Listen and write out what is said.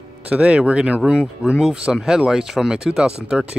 Today we're going to remove some headlights from a 2013